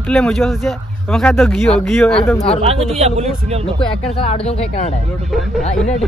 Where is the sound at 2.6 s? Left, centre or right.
Right.